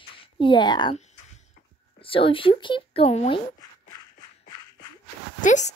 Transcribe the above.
Yeah. So if you keep going, this